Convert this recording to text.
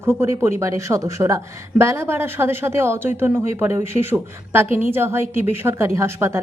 করে পরিবারের সদস্যরা। বেলা বাড়ার সাথে সাথে অচৈতন্য হয়ে পড়ে ওই শিশু। তাকে নিয়ে যাওয়া হয় একটি বেসরকারি হাসপাতালে।